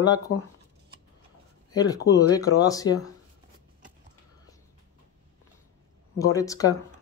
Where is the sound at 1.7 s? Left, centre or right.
Centre.